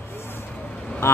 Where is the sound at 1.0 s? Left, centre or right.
Left.